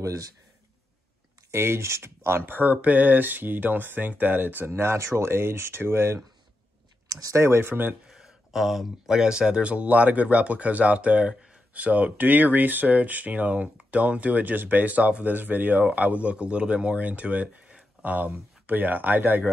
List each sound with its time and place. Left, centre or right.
1.5 s speech: right
7.3 s speech: right
8.1 s a sound: centre
9.1 s speech: centre; by 19.5 s right